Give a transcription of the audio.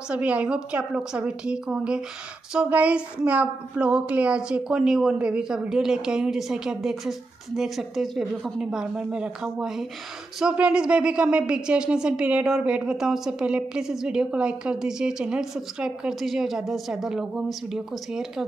सभी I hope कि आप लोग सभी ठीक होंगे। सो गाइस, मैं आप लोगों के लिए आज एक और new born baby का वीडियो लेके आई हूँ। जैसा कि आप देख सकते हैं, इस बेबी को अपने बार्मर में रखा हुआ है। सो फ्रेंड, इस बेबी का मैं big gestation period और वेट बताऊँ उससे पहले प्लीज़ इस वीडियो को लाइक कर दीजिए, चैनल सब्सक्राइब कर दीजिए और ज़्यादा से ज़्यादा लोगों में इस वीडियो को शेयर कर।